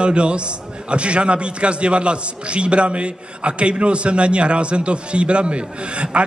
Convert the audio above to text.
Dost a přišla nabídka z divadla s Příbrami a kejvnul jsem na ní a hrál jsem to v Příbrami. A